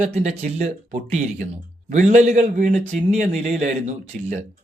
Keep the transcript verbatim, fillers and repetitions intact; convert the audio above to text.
ത്തിന്റെ ചില്ല് പൊട്ടിയിരിക്കുന്നു. വിള്ളലുകൾ വീണ് ചിന്നിയ നിലയിലായിരുന്നു ചില്ല്.